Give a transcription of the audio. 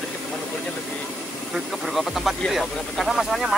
Manuvernya lebih ke beberapa tempat gitu ya. Karena masalahnya.